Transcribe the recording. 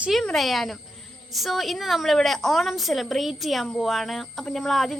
റയാനും. So ഇന്ന് നമ്മളിവിടെ Onam celebrate ചെയ്യാൻ പോവാണ്. അപ്പം നമ്മൾ ആദ്യം